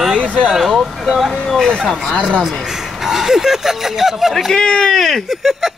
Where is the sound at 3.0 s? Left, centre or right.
Centre.